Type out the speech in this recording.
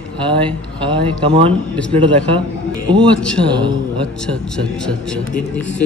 High high, কামান, ডিসপ্লেটা দেখা। ও আচ্ছা আচ্ছা আচ্ছা আচ্ছা আচ্ছা।